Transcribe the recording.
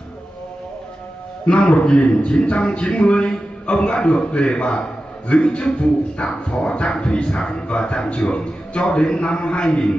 Năm 1990, ông đã được đề bạt giữ chức vụ trạm phó trạm thủy sản và trạm trưởng cho đến năm 2000.